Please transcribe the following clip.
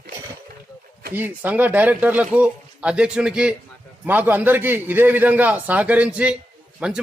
ఈ సంఘ డైరెక్టర్లకు, అధ్యక్షునికి, మాకు అందరికీ ఇదే విధంగా సహకరించి మంచి.